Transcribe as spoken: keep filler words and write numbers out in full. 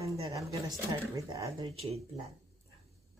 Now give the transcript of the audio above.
And then I'm gonna start with the other jade plant.